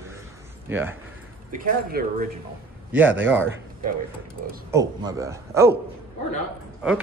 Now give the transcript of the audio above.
Yeah. The cabs are original. Yeah, they are. That way pretty close. Oh, my bad. Oh. Or not. Okay.